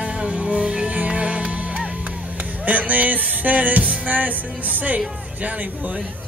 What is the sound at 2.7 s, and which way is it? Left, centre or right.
Music, right.